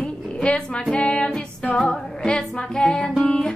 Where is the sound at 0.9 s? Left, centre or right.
Centre.